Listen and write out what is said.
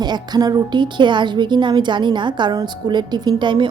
একখানা রুটি খেয়ে আসবে কিনা আমি জানি না, কারণ স্কুলের টিফিন টাইমে।